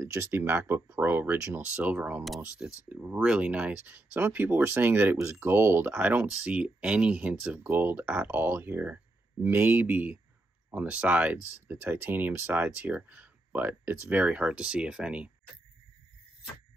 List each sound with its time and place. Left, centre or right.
0.0 s speech: right; by 15.3 s centre